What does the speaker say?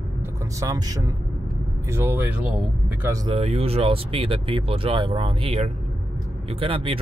The consumption is always low because the usual speed that people drive around here, you cannot be